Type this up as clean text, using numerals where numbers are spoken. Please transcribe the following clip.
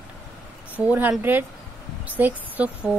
406, so 4.